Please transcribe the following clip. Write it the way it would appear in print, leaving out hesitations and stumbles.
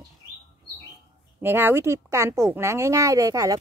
นี่ค่ะวิธีการปลูกนะง่ายๆเลยค่ะแล้ว